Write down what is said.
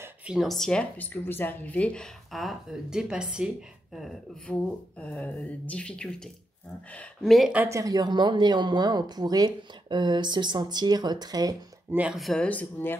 financière, puisque vous arrivez à dépasser vos difficultés. Mais intérieurement, néanmoins, on pourrait se sentir très nerveuse ou nerveuse.